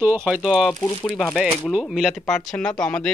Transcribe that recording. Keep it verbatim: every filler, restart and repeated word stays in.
হয়তো পুরোপুরিভাবে এগুলো মিলাতে পারছেন না। তো আমাদের।